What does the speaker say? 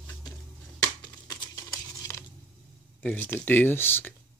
There's the disc.